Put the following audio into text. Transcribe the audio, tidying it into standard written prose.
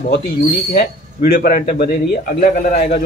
बहुत ही यूनिक है, वीडियो पर एंड तक बने रहिए। अगला कलर आएगा जो।